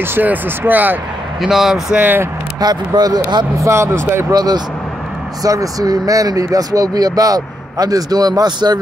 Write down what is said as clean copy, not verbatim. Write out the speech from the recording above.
Share, subscribe. You know what I'm saying? Happy Founders Day, brothers. Service to humanity. That's what we about. I'm just doing my service.